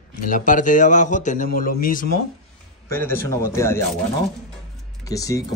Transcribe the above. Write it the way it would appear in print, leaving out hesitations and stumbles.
En la parte de abajo tenemos lo mismo, pero esta es una botella de agua, ¿no? Que sí,